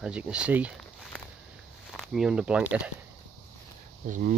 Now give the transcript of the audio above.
As you can see, me underblanket, there's